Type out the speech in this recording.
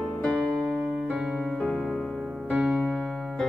(no speech)